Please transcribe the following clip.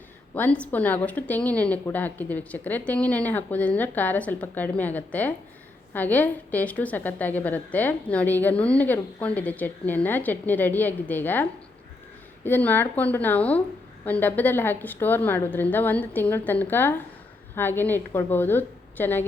1 spoon ಆಗುವಷ್ಟು ತೆಂಗಿನೆಣ್ಣೆ ಕೂಡ ಹಾಕಿದ್ದೆ ವೀಕ್ಷಕರೇ. ತೆಂಗಿನೆಣ್ಣೆ ಹಾಕೋದ್ರಿಂದ ಖಾರ ಸ್ವಲ್ಪ ಕಡಿಮೆ ಆಗುತ್ತೆ, ಹಾಗೆ ಟೇಸ್ಟು ಸಖತ್ತಾಗಿ ಬರುತ್ತೆ. ನೋಡಿ, ಈಗ ನುಣ್ಣಗೆ ರುಬ್ಕೊಂಡಿದ್ದೆ ಚಟ್ನಿಯನ್ನು. ಚಟ್ನಿ ರೆಡಿಯಾಗಿದೆ. ಈಗ ಇದನ್ನು ಮಾಡಿಕೊಂಡು ನಾವು ಒಂದು ಡಬ್ಬದಲ್ಲಿ ಹಾಕಿ ಸ್ಟೋರ್ ಮಾಡೋದ್ರಿಂದ ಒಂದು ತಿಂಗಳ ತನಕ ಹಾಗೇ ಇಟ್ಕೊಳ್ಬೋದು, ಚೆನ್ನಾಗಿ.